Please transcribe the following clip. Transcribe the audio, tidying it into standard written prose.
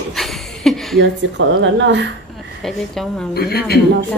Giờ chỉ có là nó. Phải cho chồng mà nó.